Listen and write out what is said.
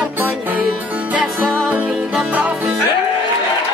Companheiro dessa linda profissão.